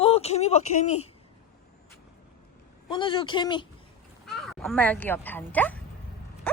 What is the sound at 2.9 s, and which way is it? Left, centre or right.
Speech, centre.